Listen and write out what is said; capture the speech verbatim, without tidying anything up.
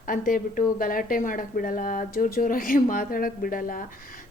ಅಂತೇಳ್ಬಿಟ್ಟು ಗಲಾಟೆ ಮಾಡೋಕ್ಕೆ ಬಿಡಲ್ಲ, ಜೋರು ಜೋರಾಗಿ ಮಾತಾಡೋಕ್ಕೆ ಬಿಡಲ್ಲ.